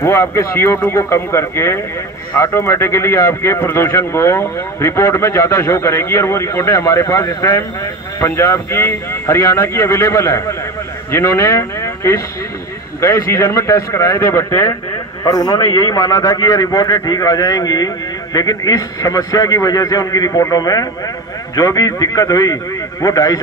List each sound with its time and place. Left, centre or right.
0.0 s a man's voice: left
15.2 s a man's voice: left
15.6 s a man's voice: left